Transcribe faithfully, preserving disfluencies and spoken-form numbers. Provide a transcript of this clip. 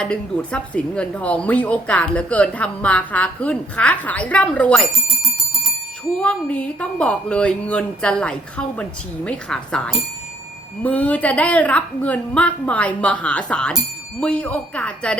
ดึงดูดทรัพย์สินเงินทองมีโอกาสเหลือเกินทำมาค้าขึ้นค้าขายร่ำรวย ช่วงนี้ต้องบอกเลยเงินจะไหลเข้าบัญชีไม่ขาดสาย มือจะได้รับเงินมากมายมหาศาล มีโอกาสจะ